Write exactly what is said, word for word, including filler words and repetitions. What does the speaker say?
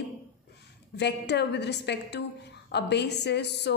Vector with respect to a basis. So.